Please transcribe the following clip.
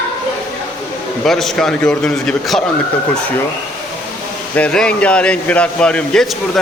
Barış Kaan'ı gördüğünüz gibi karanlıkta koşuyor. Ve rengarenk bir akvaryum. Geç burada.